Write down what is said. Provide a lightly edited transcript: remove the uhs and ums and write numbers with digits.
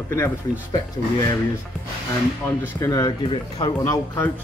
I've been able to inspect all the areas, and I'm just going to give it a coat on old coat.